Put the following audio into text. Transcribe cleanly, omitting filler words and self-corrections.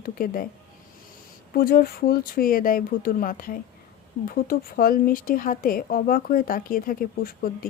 ভূতুকে দেয়। পুজোর ফুল ছুঁয়ে দেয় ভূতুর মাথায়। ভূতু ফল মিষ্টি হাতে অবাক হয়ে তাকিয়ে থাকে পুষ্পর দিকে।